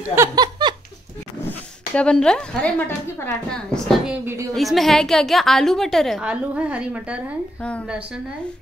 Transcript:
क्या बन रहा है? हरे मटर की पराठा। इसका भी वीडियो। इसमें है क्या क्या? आलू मटर है, आलू है, हरी मटर है, हाँ। लहसुन है।